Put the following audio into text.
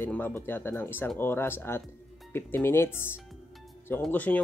Umabot yata ng isang oras at 50 minutes. So kung gusto nyo